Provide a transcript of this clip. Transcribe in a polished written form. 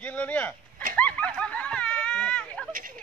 กินแล้วเนี่ย